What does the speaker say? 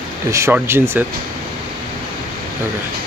हे short jeans आहेत. बघा.